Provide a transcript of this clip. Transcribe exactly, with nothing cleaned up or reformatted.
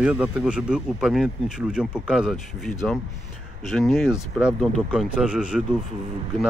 Dlatego, żeby upamiętnić ludziom, pokazać widzom, że nie jest prawdą do końca, że Żydów gnano.